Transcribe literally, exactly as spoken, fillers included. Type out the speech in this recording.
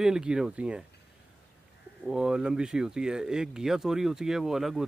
लकीरें होती हैं, वो लंबी सी होती है। एक घिया तोरी होती है, वो अलग होती।